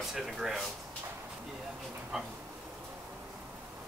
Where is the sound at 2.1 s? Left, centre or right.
Centre.